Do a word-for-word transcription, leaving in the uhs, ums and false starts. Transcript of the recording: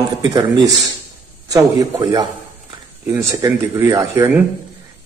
Epidermis chauh hi khawih a, tin second degree ah hian.